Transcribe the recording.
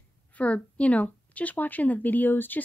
For, you know, just watching the videos, just